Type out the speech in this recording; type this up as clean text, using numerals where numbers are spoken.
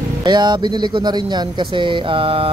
Kaya binili ko na rin yan kasi.